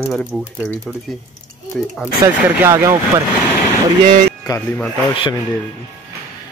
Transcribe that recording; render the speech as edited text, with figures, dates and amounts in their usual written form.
वाले भूख लगी थोड़ी सी, तो एक्सरसाइज करके आ गया हूँ ऊपर। और ये काली माता और शनिदेव जी।